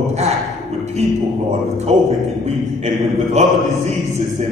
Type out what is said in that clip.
Packed with people, Lord, with COVID and with other diseases.